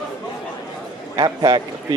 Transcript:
APPPAH.